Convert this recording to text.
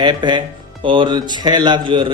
app है और 6 लाख जो